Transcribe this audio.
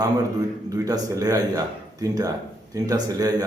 গ্রামের দুইটা ছেলে আইয়া, তিনটা ছেলে আইয়া।